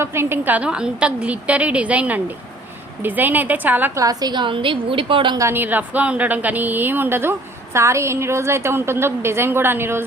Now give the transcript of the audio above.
Printing కాదు, అంత గ్లిట్టరీ design అండి. డిజైన్ అయితే చాలా క్లాసీగా ఉంది. ఊడిపోవడం కానీ రఫ్గా ఉండడం కానీ ఏమి ఉండదు. సారీ ఎన్ని రోజులు అయితే ఉంటుందో డిజైన్ కూడా అన్ని రోజులు.